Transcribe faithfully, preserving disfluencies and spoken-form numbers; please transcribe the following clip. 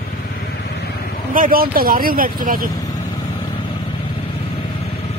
Ngai don ta gari ngai chu.